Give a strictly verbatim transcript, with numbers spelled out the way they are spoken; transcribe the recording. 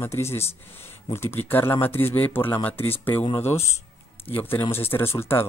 Matriz es multiplicar la matriz B por la matriz P uno dos y obtenemos este resultado.